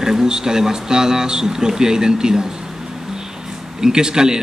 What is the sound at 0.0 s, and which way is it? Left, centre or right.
Speech, centre.